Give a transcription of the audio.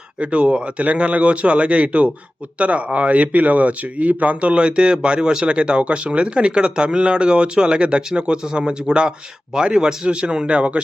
ఇటు తెలంగాణలో కావచ్చు, అలాగే ఇటు ఉత్తర ఏపీలో కావచ్చు, ఈ ప్రాంతంలో అయితే భారీ వర్షాలకైతే అవకాశం లేదు. కానీ ఇక్కడ తమిళనాడు కావచ్చు, అలాగే దక్షిణ కోస్తా సంబంధించి కూడా భారీ వర్ష సూచన ఉండే అవకాశం.